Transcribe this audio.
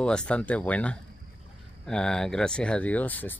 Bastante buena. Gracias a Dios.